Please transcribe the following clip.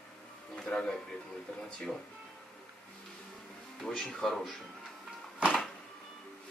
Недорогая при этом альтернатива. И очень хорошая.